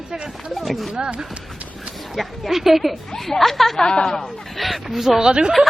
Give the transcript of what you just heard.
무서워가지고.